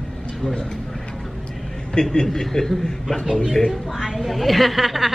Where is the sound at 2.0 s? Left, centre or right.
Left.